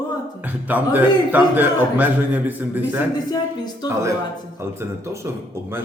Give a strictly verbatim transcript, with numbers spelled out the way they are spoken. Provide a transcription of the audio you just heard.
А Там, де, ви там, де фігариш. обмеження вісімдесят, вісімдесят, він сто двадцять. але, але це не то, що обмеження.